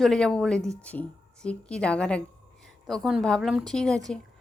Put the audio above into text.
চলে যাবো বলে দিচ্ছি। সে কী রাগারাগি। তখন ভাবলাম ঠিক আছে।